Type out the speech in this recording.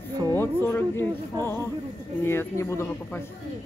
549. О, нет, не буду покупать.